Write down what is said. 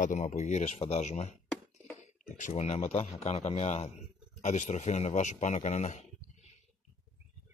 Άτομα από γύρες φαντάζομαι. Τα ξυγονέματα. Θα κάνω καμιά αντιστροφή να ανεβάσω πάνω κανένα.